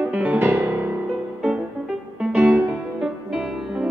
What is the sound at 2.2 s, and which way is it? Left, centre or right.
Music, centre.